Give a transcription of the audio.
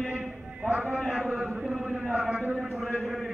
ಕಾರ್ಖಾನೆ ಹಾಗೂ ಸುತ್ತಮುತ್ತಲಿನ ಕಂಟೋನ್ಮೆಂಟ್ ಪ್ರದೇಶಗಳಿಗೆ.